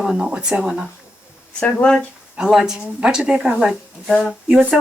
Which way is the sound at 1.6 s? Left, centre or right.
Centre.